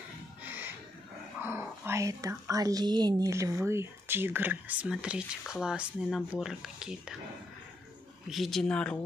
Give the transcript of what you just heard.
А это олени, львы, тигры. Смотрите, классные наборы какие-то. Единорог.